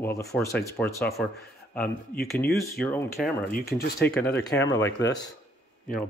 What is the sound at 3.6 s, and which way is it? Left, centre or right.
Speech, left.